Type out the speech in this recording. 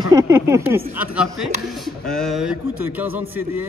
Attrapé. Écoute, 15 ans de CDR.